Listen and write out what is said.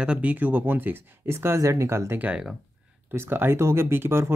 था b cube upon 6, इसका z निकालते हैं क्या आएगा, तो इसका आई तो हो गया b की पावर 4।